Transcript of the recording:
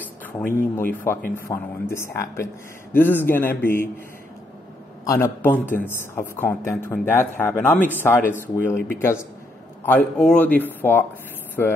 Extremely fucking fun when this happened. This is gonna be an abundance of content when that happened. I'm excited really because I already fought.